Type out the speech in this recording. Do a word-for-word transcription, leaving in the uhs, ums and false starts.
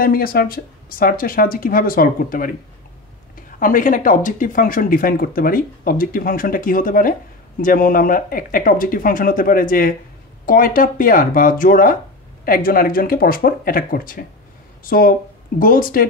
ক্লাইম্বিংয়ের search সার্চের সাহায্যে কীভাবে সলভ করতে পারি? আমরা এখানে একটা objective function define করতে পারি। অবজেক্টিভ ফাংশনটা কী হতে পারে? যেমন আমরা একটা অবজেক্টিভ ফাংশন হতে পারে যে কয়টা পেয়ার বা জোড়া একজন আরেকজনকে পরস্পর অ্যাটাক করছে। So goal state.